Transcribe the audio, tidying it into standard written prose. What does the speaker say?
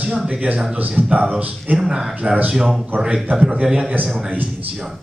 De que hayan dos estados era una aclaración correcta, pero que había que hacer una distinción.